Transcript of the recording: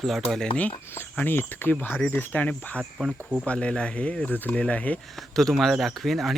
प्लॉटवाल्यांनी आणि इतकी भारी दिसते आणि भात पण खूप आलेला आहे, रुजलेला आहे, तो तुम्हाला दाखवीन. आणि.